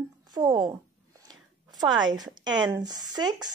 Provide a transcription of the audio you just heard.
4, 5 and 6.